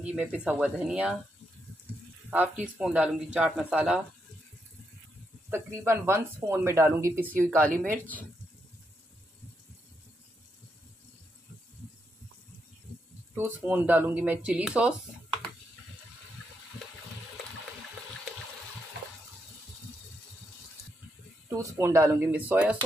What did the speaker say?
मैं पिसा हुआ धनिया, हाफ टी स्पून डालूंगी चाट मसाला, तकरीबन 1 स्पून में डालूंगी पिसी हुई काली मिर्च, 2 स्पून डालूंगी मैं chilli sauce, 2 spoon डालूंगी मैं सोया सॉस।